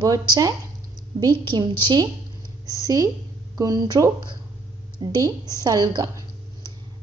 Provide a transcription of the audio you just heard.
Bochai, B. Kimchi, C. Gundruk, D. Salgam.